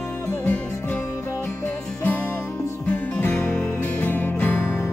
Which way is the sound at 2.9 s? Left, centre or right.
Left.